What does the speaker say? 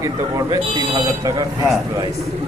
কিন্তু পড়বে 3000 টাকা ফিক্সড প্রাইস।